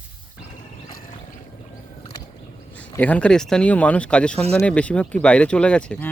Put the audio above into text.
এখানকার স্থানীয় মানুষ কাজের সন্ধানে বেশিরভাগ কি বাইরে চলে গেছে?